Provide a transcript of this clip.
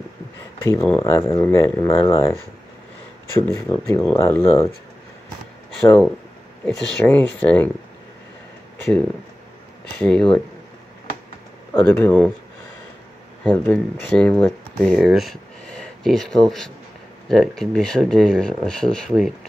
people I've ever met in my life. Truly people I loved. So, it's a strange thing to see what other people have been seeing with the years. These folks that can be so dangerous are so sweet.